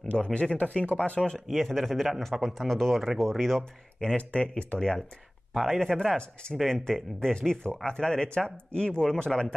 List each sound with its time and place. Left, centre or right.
0.1 s speech: left
1.3 s a man's voice: centre
4.2 s speech: left
4.7 s speech: centre
5.5 s speech: centre
5.8 s speech: centre